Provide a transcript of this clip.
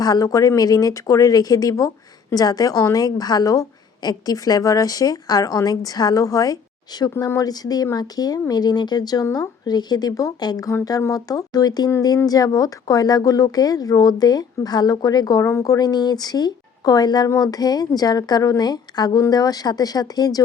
ভালো করে মেরিনেট করে রেখে দিব, যাতে অনেক ভালো একটি ফ্লেভার আসে আর অনেক ঝালও হয়। শুকনা মরিচ দিয়ে মাখিয়ে মেরিনেটের জন্য রেখে দিব 1 ঘন্টার মতো। 2-3 দিন যাবৎ কয়লাগুলোকে রোদে ভালো করে গরম করে নিয়েছি কয়লার মধ্যে, যার কারণে আগুন দেওয়ার সাথে সাথেই।